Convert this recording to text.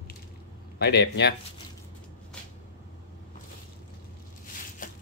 Máy đẹp nha.